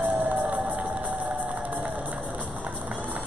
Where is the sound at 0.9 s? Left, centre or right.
Right.